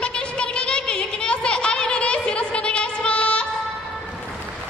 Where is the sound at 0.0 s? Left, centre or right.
Left.